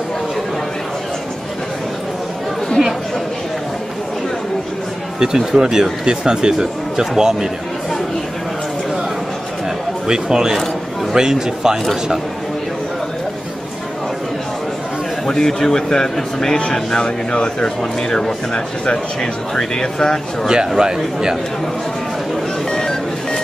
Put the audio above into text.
Between two of you, distance is just 1 meter. We call it range finder shot. What do you do with that information now that you know that there's 1 meter? What can that, does that change the 3D effect? Or? Yeah, right, yeah.